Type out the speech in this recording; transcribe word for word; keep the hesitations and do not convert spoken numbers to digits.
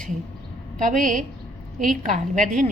তবে এই কালব্যাধি।